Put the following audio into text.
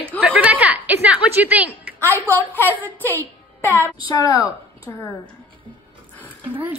But Rebecca, it's not what you think. I won't hesitate, Bab. Shout out to her. I'm trying to